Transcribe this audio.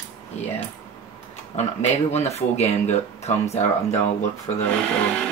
Yeah. Maybe when the full game comes out, I'm gonna look for those.